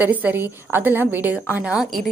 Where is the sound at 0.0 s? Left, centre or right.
Right.